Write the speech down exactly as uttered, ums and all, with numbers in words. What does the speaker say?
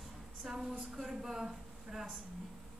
Samooskrba rase, ne.